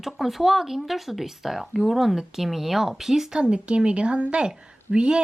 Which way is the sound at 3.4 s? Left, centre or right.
Right.